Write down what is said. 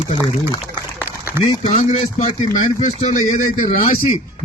లేదు. నీ కాంగ్రెస్ పార్టీ మేనిఫెస్టోలో ఏదైతే రాసి.